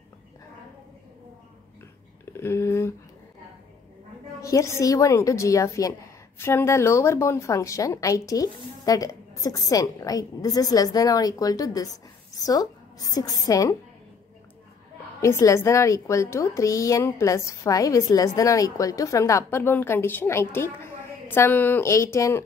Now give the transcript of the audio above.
Here C1 into g of n. From the lower bound function, I take that 6n, right? This is less than or equal to this. So 6n is less than or equal to 3n plus 5 is less than or equal to, from the upper bound condition, I take some 8n.